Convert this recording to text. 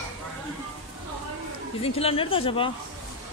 Bizimkiler nerede acaba?